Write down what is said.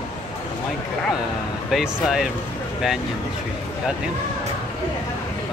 Oh my god. Bayside Banyan Tree. God damn.